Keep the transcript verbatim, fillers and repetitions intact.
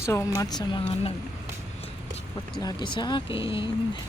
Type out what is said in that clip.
So much sa mga nag-support lagi sa akin.